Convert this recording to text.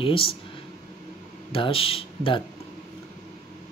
Is dash dot.